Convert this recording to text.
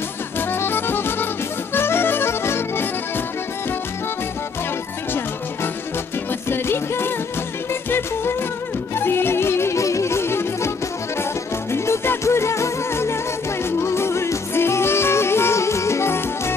Ia uite, special. Păsărică dintre munții, nu da gura la mai mulți.